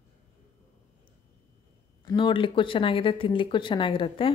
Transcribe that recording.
ನೋಡಲಿಕ್ಕೂ ಚೆನ್ನಾಗಿದೆ, ತಿನ್ನಲಿಕ್ಕೂ ಚೆನ್ನಾಗಿರುತ್ತೆ.